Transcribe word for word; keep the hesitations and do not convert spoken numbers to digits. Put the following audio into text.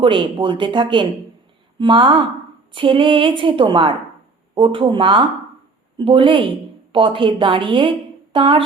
করে বলতে থাকেন, মা, ছেলে এছে তোমার, ওঠো মা। বলেই পথে দাঁড়িয়ে তাঁর।